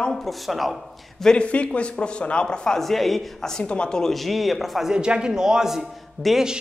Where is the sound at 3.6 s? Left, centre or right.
Left; by 4.9 s centre.